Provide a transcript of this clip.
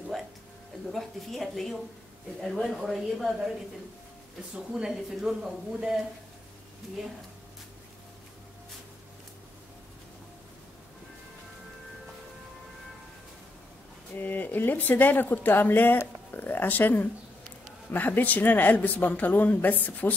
الوقت اللي رحت فيه هتلاقيهم الألوان قريبه، درجه السخونه اللي في اللون موجودة فيها. اللبس ده أنا كنت عاملاه عشان ما حبيتش ان أنا البس بنطلون بس في وسط.